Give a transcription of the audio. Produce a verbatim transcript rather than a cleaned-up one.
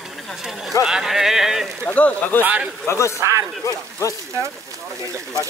Bagus, bagus, bagus, bagus.